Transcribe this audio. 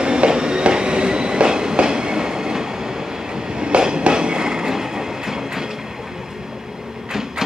(no speech)